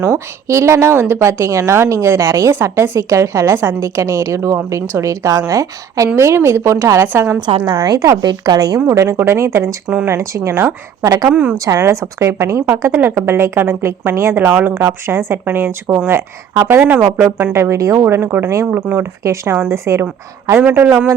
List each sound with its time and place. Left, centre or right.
0.4 s a woman's voice: right
7.9 s a woman's voice: right
8.2 s speech: right
8.8 s speech: right
9.9 s a woman's voice: right
10.2 s speech: right
11.0 s a woman's voice: right
18.0 s a woman's voice: right
19.2 s speech: right
20.6 s a woman's voice: right